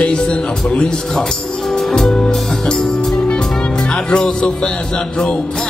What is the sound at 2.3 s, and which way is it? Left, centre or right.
Speech, centre.